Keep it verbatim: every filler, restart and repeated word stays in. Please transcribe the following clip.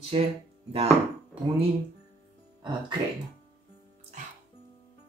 Da punim kremu. Evo.